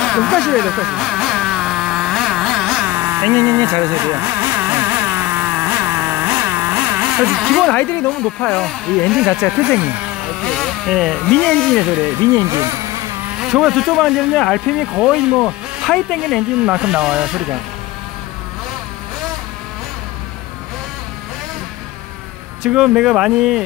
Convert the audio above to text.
훅가시해야 돼, 훅가시. 앵앵앵 잘하셔야 돼요. 그래서 기본 idle이 너무 높아요. 이 엔진 자체가 태생이. 예, 미니 엔진에서 그래, 미니 엔진. 저보다 더 조그만 엔진은요, RPM이 거의 뭐 하이 땡기는 엔진만큼 나와요, 소리가. 지금 내가 많이